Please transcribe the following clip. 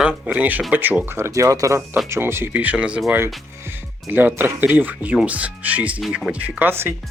Верніше, бачок радіатора, так чомусь їх більше називають. Для тракторів ЮМЗ 6 їх модифікацій.